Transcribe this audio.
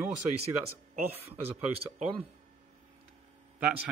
Also, you see that's off as opposed to on. That's how